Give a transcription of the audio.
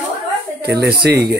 Que le sigue.